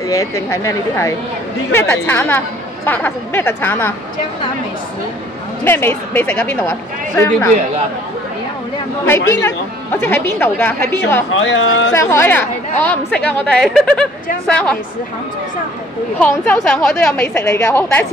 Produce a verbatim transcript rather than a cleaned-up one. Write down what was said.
嘢定係咩？呢啲係咩特產啊？白客咩特產啊？江南美食。咩美美食啊？邊度啊？呢啲咩嚟㗎？係邊啊？我知喺邊度㗎？喺邊個？上海啊！上海啊！我唔識啊！我哋上海美食，杭州、上海都有。杭州、上海都有美食嚟嘅，我第一次。